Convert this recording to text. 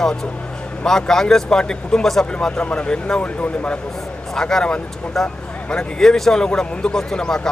కావచ్చు, మా కాంగ్రెస్ పార్టీ కుటుంబ సభ్యులు మాత్రం మనం వెన్న ఉంటూ ఉండి మనకు సహకారం అందించుకుంటా మనకి ఏ విషయంలో కూడా ముందుకొస్తున్న మా.